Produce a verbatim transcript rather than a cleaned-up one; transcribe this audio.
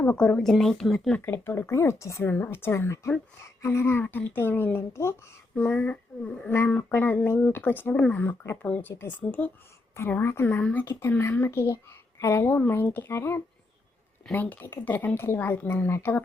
ఒక రోజు నైట్ మొత్తం అక్కడే పడుకొని వచ్చేసామమ్మ వచ్చామన్నమాట. అలా రావటంతో ఏమైందంటే మా మా అమ్మ కూడా, మా ఇంటికి వచ్చినప్పుడు మా అమ్మ కూడా పొంగు చూపేసింది. తర్వాత మా అమ్మకి మా అమ్మకి కలలో మా ఇంటికాడ మా ఇంటి దగ్గర దుర్గమ్మ తల్లి వాలుతుంది అనమాట.